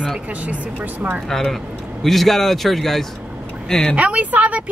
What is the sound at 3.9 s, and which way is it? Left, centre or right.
Speech, right.